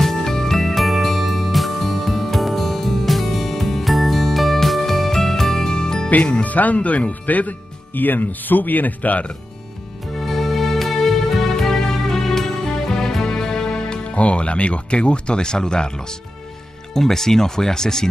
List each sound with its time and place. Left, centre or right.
0.0 s music: centre
6.4 s speech: left
10.1 s music: centre
14.1 s speech: left; by 18.0 s centre